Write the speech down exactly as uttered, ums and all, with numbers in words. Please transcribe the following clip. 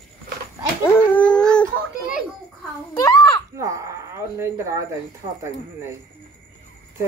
អីគេថតទេ ណ៎លេងបរតែថតតែនេះ។